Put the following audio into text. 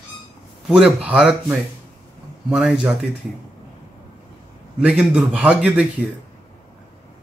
पूरे भारत में मनाई जाती थी। लेकिन दुर्भाग्य देखिए,